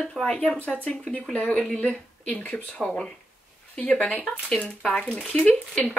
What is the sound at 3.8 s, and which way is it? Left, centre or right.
Speech, left.